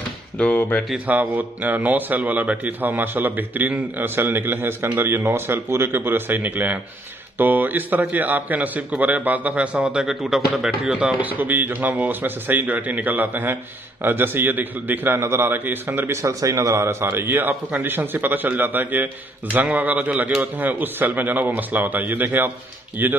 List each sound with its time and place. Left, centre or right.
0.4 s speech: centre
0.9 s a man's voice: right
9.8 s a man's voice: centre; by 16.2 s right
16.2 s a man's voice: right